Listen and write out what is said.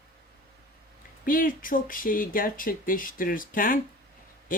Birçok şeyi gerçekleştirirken.